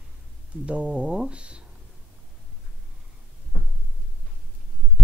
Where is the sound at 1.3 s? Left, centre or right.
Right.